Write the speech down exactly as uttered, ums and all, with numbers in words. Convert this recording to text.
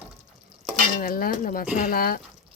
நல்லா இந்த மசாலா.